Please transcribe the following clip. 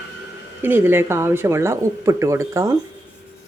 ഇനി ഇതിലേക്ക് ആവശ്യമുള്ള ഉപ്പിട്ട് കൊടുക്കാം.